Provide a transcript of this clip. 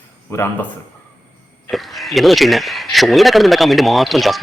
ഒരു അന്തസ്. എന്താ വെച്ച് കഴിഞ്ഞാൽ ഷോയുടെ കടന്നുണ്ടാക്കാൻ വേണ്ടി മാത്രം ജാസ്മിൻ.